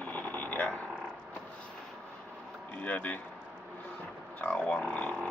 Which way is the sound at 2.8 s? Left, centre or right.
Left.